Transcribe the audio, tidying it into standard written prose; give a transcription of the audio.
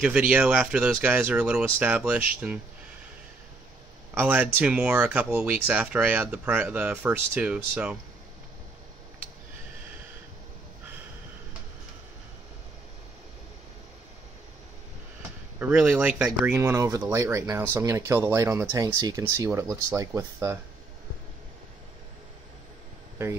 A video after those guys are a little established, and I'll add two more a couple of weeks after I add the first two. So I really like that green one over the light right now, so I'm going to kill the light on the tank so you can see what it looks like with the... There you